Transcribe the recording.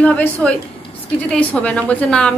কীভাবে শোয়, কিছুতেই শোবে না। বলছে না।